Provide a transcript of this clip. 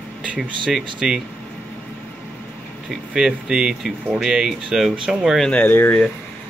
260, 250, 248, so somewhere in that area.